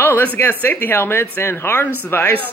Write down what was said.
Oh, let's get safety helmets and harness device.